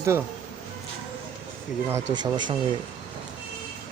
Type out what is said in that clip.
তো এই জন্য হয়তো সবার সঙ্গে।